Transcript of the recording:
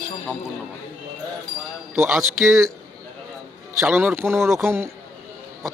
সম্পূর্ণ বন্ধ। তো আজকে চালানোর কোনো রকম।